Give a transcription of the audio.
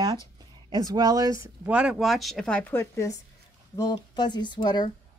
As well as watch if I put this little fuzzy sweater.